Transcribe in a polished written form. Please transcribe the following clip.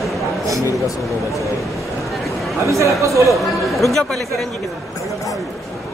आमिर का सोलो बचा है। अभिषेक आपका सोलो। रुक जाओ पहले किरण जी के साथ।